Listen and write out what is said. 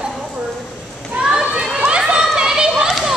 Hustle, baby, hustle!